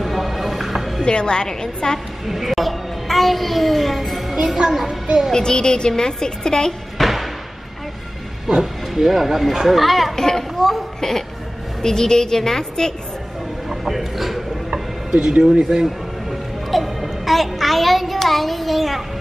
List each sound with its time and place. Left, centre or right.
0.0 s music: centre
1.0 s a woman's voice: left
2.2 s a child's voice: centre
4.6 s a child's voice: centre
5.3 s a woman's voice: left
7.0 s a sound: centre
8.5 s a child's voice: centre
10.1 s a woman's voice: centre
10.6 s speech: centre
11.0 s a woman's voice: centre
13.7 s speech: centre
15.1 s speech: right
15.8 s music: centre